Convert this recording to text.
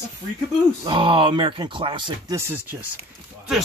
A free caboose. Oh, American Classic. This is just, wow.